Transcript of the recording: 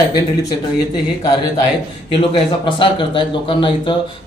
Pen relief centre येथे हे कार्यरत आहेत. हे लोक याचा प्रसार करतायत. लोकांना इथं.